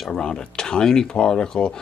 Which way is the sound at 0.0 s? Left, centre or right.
Centre.